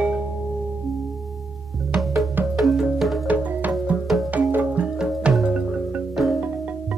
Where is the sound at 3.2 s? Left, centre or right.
Right.